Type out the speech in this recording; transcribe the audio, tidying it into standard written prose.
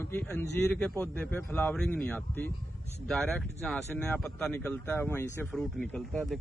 क्योंकि अंजीर के पौधे पे फ्लावरिंग नहीं आती, डायरेक्ट जहाँ से नया पत्ता निकलता है वहीं से फ्रूट निकलता है।